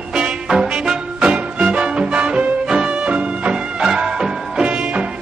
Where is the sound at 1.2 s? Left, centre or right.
Right.